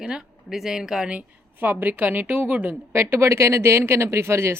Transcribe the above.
ఓకేనా? డిజైన్ కానీ ఫ్యాబ్రిక్ కానీ టూ గుడ్ ఉంది. పెట్టుబడికైనా దేనికైనా ప్రిఫర్ చేస్తాం.